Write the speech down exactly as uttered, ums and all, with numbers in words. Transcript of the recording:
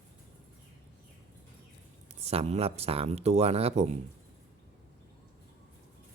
สำหรับ สาม ตัวนะครับผม